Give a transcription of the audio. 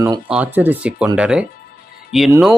ಆಚರಿಸಿಕೊಂಡರೆ ಇನ್ನೂ.